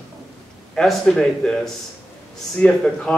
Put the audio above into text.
Estimate this, see if the